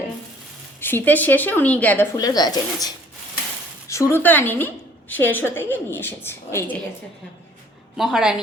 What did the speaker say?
শীতের শেষে উনি গাঁদা ফুলের গাছ এনেছে, শুরুতে আনিনি, শেষ হতে গিয়ে নিয়ে এসেছে। এই যে মহারানী।